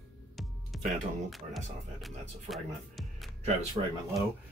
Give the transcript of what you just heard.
Phantom, or that's not a Phantom, that's a Fragment. Travis Fragment Low.